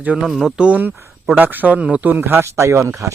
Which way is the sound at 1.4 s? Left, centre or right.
Right.